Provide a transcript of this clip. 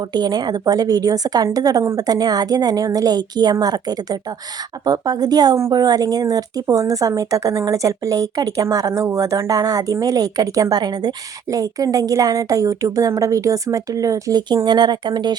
ചെയ്യണേ. അതുപോലെ വീഡിയോസ് കണ്ടു തുടങ്ങുമ്പോൾ തന്നെ ആദ്യം തന്നെ ഒന്ന് ലൈക്ക് ചെയ്യാൻ മറക്കരുത് കേട്ടോ. അപ്പോൾ പകുതി ആകുമ്പോഴോ അല്ലെങ്കിൽ നിർത്തി പോകുന്ന സമയത്തൊക്കെ നിങ്ങൾ ചിലപ്പോൾ ലൈക്ക് അടിക്കാൻ മറന്നു പോകും. അതുകൊണ്ടാണ് ആദ്യമേ ലൈക്ക് അടിക്കാൻ പറയണത്. ലൈക്ക് ഉണ്ടെങ്കിലാണ് കേട്ടോ യൂട്യൂബ് നമ്മുടെ വീഡിയോസ് മറ്റുള്ളവരിലേക്ക് ഇങ്ങനെ റെക്കമെൻഡേഷൻ.